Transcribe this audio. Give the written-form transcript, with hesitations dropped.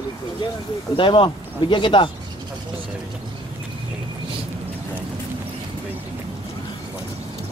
Antay mo, bigyan kita. 7, 8, 9, 20, 1.